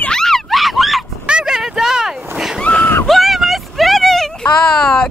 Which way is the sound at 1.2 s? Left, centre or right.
Centre.